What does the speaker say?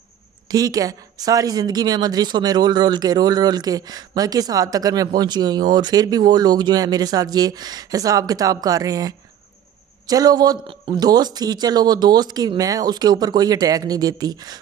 ठीक है, सारी ज़िंदगी में मदरसों में रोल रोल के, रोल रोल के मैं किस हद तक मैं पहुंची हुई हूँ और फिर भी वो लोग जो हैं मेरे साथ ये हिसाब किताब कर रहे हैं। चलो वो दोस्त थी, चलो वो दोस्त की मैं उसके ऊपर कोई अटैक नहीं देती।